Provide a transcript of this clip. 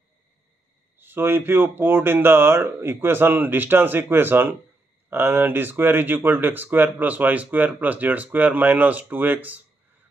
So if you put in the equation, distance equation, and d square is equal to x square plus y square plus z square minus 2x.